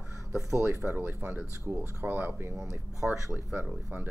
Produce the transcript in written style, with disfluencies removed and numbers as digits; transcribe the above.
The fully federally funded schools, Carlisle being only partially federally funded.